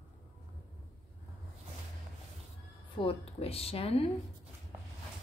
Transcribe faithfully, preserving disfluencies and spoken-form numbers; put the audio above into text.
Fourth question.